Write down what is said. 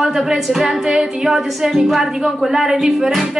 Volta precedente, ti odio se mi guardi con quell'aria indifferente.